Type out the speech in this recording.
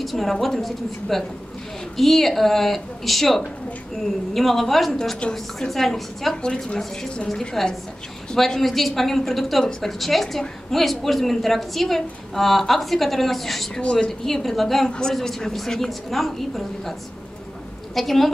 Работаем с этим фидбэком. И еще немаловажно то, что в социальных сетях пользователь у нас, естественно, развлекается. И поэтому здесь, помимо продуктовой какой-то части, мы используем интерактивы, акции, которые у нас существуют, и предлагаем пользователям присоединиться к нам и поразвлекаться. Таким образом,